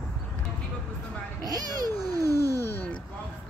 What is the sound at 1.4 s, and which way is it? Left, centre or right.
Cat, right.